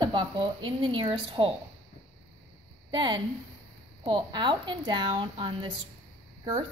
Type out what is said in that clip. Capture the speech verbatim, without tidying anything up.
The buckle in the nearest hole. Then pull out and down on the girth.